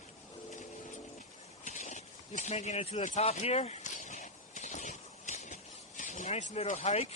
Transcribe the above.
Just making it to the top here. A nice little hike.